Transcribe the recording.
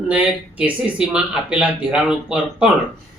કેસીસીમાં આપેલા ધિરાણ ઉપર પણ.